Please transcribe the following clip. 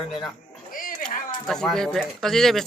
ก็สิได้ไป